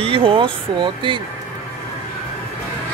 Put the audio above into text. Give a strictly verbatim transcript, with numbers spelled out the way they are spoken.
激活锁定。